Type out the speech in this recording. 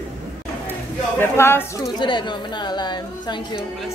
They pass through today, no, I'm not lying. Thank you.